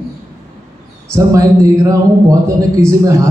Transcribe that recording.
Sir, मैं देख रहा हूँ बहुत ने किसी में हाथ।